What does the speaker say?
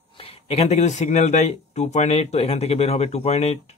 এখান থেকে যদি সিগন্যাল দেয় 2.8, তো এখান থেকে বের হবে 2.8।